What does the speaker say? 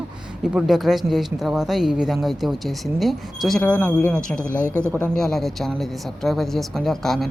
ఇప్పుడు డెకరేషన్ చేసిన తర్వాత ఈ విధంగా అయితే వచ్చేసింది. చూసారు కదా, నా వీడియో నచ్చినట్లయితే లైక్ అయితే కొట్టండి, అలాగే ఛానల్ అయితే సబ్స్క్రైబ్ అయితే చేసుకోండి, కామెంట్.